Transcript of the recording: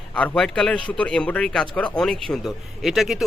আর white কালারের সুতোর embroidery কাজ করা অনেক সুন্দর। এটা কিন্তু।